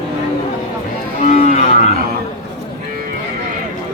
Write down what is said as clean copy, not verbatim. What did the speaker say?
(no speech)